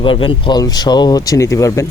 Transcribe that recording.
পারবেন, ফল সহ হচ্ছে নিতে পারবেন।